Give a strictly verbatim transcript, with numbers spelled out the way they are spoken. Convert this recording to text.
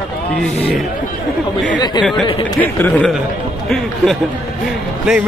हम इतने नहीं।